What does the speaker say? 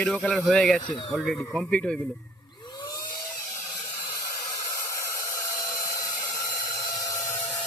গেরুয়া কালার হয়ে গেছে, অলরেডি কমপ্লিট হয়ে গেল।